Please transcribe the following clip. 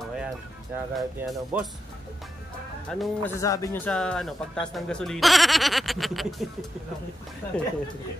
Ayan, nakakahit ni ano, boss. Anong masasabi niyo sa ano, pagtaas ng gasolina?